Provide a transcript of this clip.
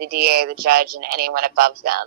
The DA, the judge, and anyone above them.